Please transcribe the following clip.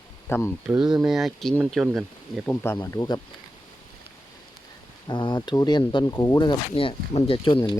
ทำปรือไม่ให้กิ่งมันชนกัน เดี๋ยวผมพามาดูครับ ทุเรียนต้นขูนะครับเนี่ยมันจะชนกัน